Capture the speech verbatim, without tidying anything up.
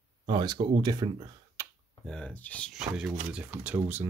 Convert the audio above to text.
Oh, it's got all different, yeah, it just shows you all the different tools and